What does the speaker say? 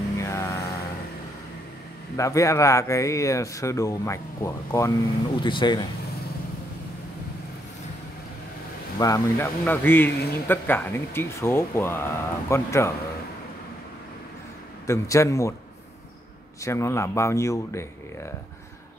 Đã vẽ ra cái sơ đồ mạch của con UTC này, và mình cũng đã ghi tất cả những chỉ số của con trở từng chân một, xem nó là bao nhiêu để.